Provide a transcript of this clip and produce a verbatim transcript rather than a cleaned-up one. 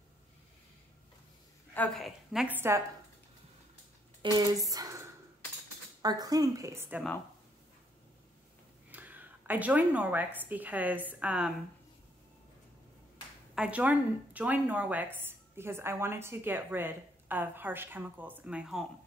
Okay, next up is our cleaning paste demo. I joined Norwex because um, I joined, joined Norwex because I wanted to get rid of harsh chemicals in my home.